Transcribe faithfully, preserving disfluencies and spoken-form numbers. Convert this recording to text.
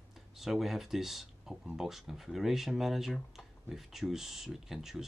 So we have this Openbox Configuration Manager. We choose, we can choose.